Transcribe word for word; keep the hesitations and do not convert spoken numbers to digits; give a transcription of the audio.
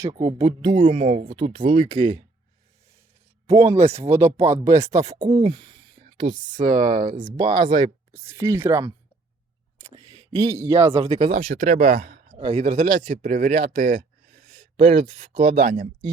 Будуємо тут великий ponless водопад без ставку. Тут з, з базою, з фільтром. І я завжди казав, що треба гідроізоляцію перевіряти перед вкладанням. І